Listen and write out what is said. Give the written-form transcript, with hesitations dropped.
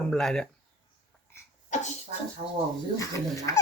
ำลายเนี่ย ฟังเขาเว้าลืมไปนั่นล่ะ